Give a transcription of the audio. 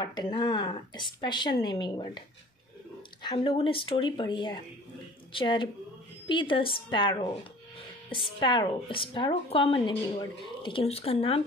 Patna, special naming word. हम लोगों ने स्टोरी पढ़ी है Chirpy the sparrow. Sparrow, sparrow common naming word, लेकिन उसका नाम।